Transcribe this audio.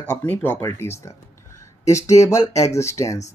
अपनी प्रॉपर्टीज तक। Stable existence.